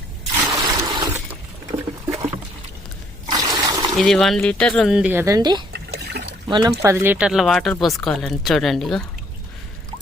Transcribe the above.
ఇది 1 లీటర్ ఉంది కదండి, మనం 10 లీటర్ల వాటర్ పోసుకోవాలండి. చూడండి.